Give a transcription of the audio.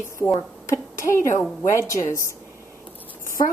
For potato wedges.